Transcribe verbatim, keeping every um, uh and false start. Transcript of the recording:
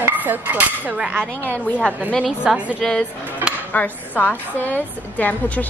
That's so cool. So we're adding in, we have the mini sausages, our sauces. Dan Patricia.